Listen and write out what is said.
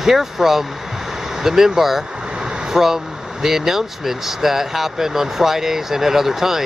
Hear from the Mimbar, from the announcements that happen on Fridays and at other times.